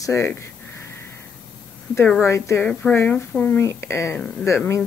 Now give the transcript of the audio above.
Sick, they're right there praying for me, and that means